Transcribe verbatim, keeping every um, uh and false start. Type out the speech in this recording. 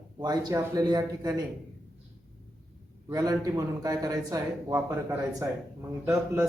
वायचे आपल्याला या ठिकाणी वेलांटी म्हणून काय करायचं आहे? वापर करायचा आहे. मग ड प्लस.